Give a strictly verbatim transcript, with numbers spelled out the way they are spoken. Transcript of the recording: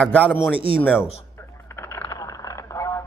I got them on the emails.